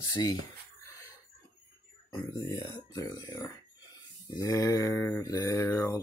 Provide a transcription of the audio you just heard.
See, where are they at? There they are. There, all.